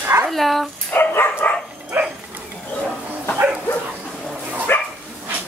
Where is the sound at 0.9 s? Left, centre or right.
Left.